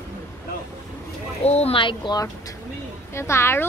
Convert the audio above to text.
ও মাই god, এটা তো আরো।